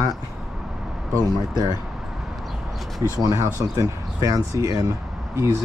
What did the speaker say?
Boom, right there. You just want to have something fancy and easy.